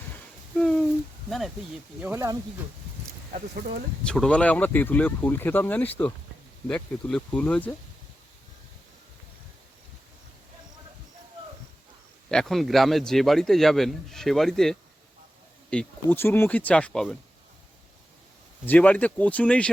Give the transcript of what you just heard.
না না, তুই ইয়ে হলে আমি কি করব, এত ছোট হলে? ছোটবেলায় আমরা তেঁতুলের ফুল খেতাম জানিস তো, দেখ তেঁতুলের ফুল হয়েছে। এখন গ্রামে যে বাড়িতে যাবেন সে বাড়িতে এই কচুরমুখী চাষ পাবেন। যে বাড়িতে কচু নেই সে